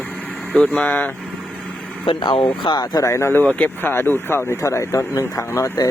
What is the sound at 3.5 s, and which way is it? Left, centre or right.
Speech, left.